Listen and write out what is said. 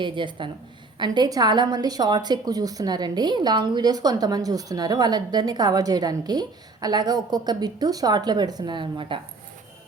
చేస్తాను. అంటే చాలామంది షార్ట్స్ ఎక్కువ చూస్తున్నారండి, లాంగ్ వీడియోస్ కొంతమంది చూస్తున్నారు. వాళ్ళిద్దరిని కవర్ చేయడానికి అలాగా ఒక్కొక్క బిట్టు షార్ట్లో పెడుతున్నాను అనమాట.